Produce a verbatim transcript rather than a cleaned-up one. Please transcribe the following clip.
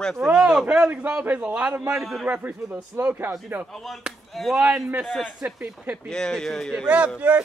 Refs. Oh, apparently Gonzalo pays a lot of money to the referees for those slow counts. You know, one Mississippi Pippy. Yeah, yeah, yeah. Ref, you're